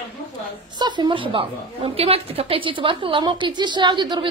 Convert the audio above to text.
صافي مرحبا. ممكن ما قلت لك لقيتي تبارك الله، ما لقيتيش عاودي ضربي.